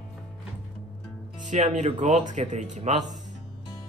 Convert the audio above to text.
シアミルクをつけていきます。